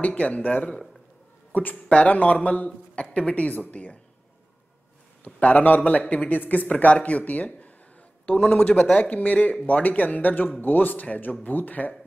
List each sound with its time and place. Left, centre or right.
0.0 s speech: left
1.5 s speech: left
1.9 s speech: left
5.2 s speech: left
6.7 s speech: left
9.1 s speech: left